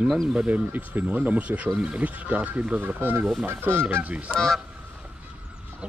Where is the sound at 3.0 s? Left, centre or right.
Right.